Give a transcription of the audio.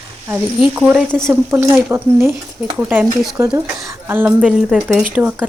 అది ఈ కూర అయితే సింపుల్గా అయిపోతుంది, ఎక్కువ టైం తీసుకోదు. అల్లం వెల్లుల్లిపాయ పేస్ట్.